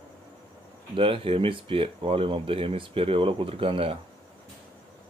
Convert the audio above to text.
The hemisphere, volume of the hemisphere எவ்வளோ கொடுத்துருக்காங்க?